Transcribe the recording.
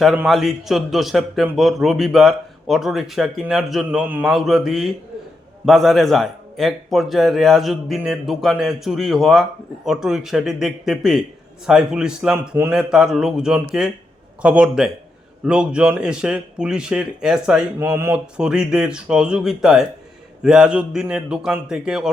মালিক 14 September রবিবার autorickshaw কেনার জন্য মাউরাদি বাজারে যায়। এক পর্যায়ে রেয়াজউদ্দিনের দোকানে চুরি হওয়া অটোরিকশাটি দেখতে পেয়ে সাইফুল ইসলাম ফোনে তার লোকজনকে খবর দেয়। লোকজন এসে পুলিশের এসআই মোহাম্মদ ফরিদের সহযোগিতায় রেয়াজউদ্দিনের দোকান থেকে।